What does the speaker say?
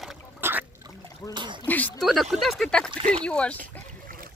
Что, да куда ж ты так плюешь?